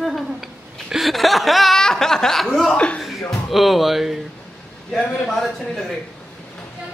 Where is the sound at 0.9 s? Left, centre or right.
Centre.